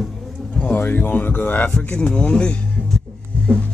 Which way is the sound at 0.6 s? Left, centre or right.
Left.